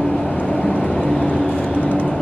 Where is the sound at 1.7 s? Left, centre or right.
Left.